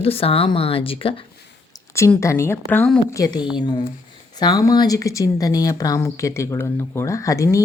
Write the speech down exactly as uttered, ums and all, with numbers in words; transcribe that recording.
ಸಾಮಾಜಿಕ ಚಿಂತನೆಯ ಪ್ರಾಮುಖ್ಯತೆ ಏನು? ಸಾಮಾಜಿಕ ಚಿಂತನೆಯ ಪ್ರಾಮುಖ್ಯತೆಗಳನ್ನು ಕೂಡ ಹದಿನೈದು.